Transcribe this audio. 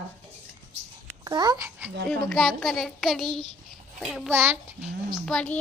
कर करी बात।